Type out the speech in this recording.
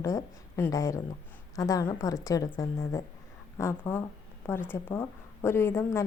ഉണ്ടായിരുന്നു. അതാണ് പറിച്ചെടുക്കുന്നത്. അപ്പോൾ പറിച്ചപ്പോൾ ഒരുവിധം നല്ല.